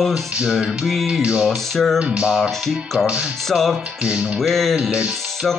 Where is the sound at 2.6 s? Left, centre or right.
Centre.